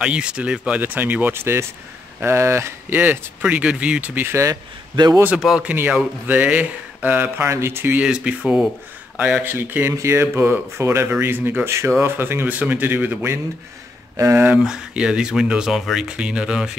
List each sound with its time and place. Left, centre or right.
0.0 s speech: centre; by 3.0 s right
3.0 s speech: centre
4.3 s speech: right
4.9 s a man's voice: right
5.4 s speech: centre
5.7 s speech: centre
7.4 s speech: right
8.0 s speech: centre
9.8 s speech: right
14.1 s speech: right
14.6 s speech: centre